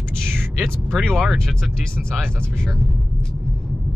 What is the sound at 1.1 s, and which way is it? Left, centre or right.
Speech, centre.